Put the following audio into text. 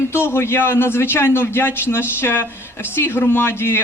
Того, я надзвичайно вдячна ще всій громаді.